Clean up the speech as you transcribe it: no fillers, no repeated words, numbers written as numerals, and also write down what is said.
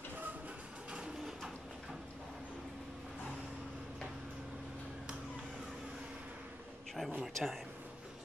Try one more time.